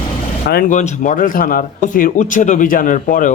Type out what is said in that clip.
Narayanganj model থানার ওসির উচ্ছেদ অভিযানের পরেও।